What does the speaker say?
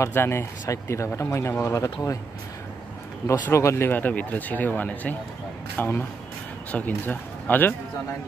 जाने साइडतिरबाट मैना बगरबाट थोरै दोस्रो गल्लीबाट भित्र छिर्यो भने चाहिँ आउन सकिन्छ। हजुर।